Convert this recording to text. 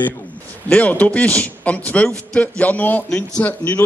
Leo, du bist am 12. Januar 1979.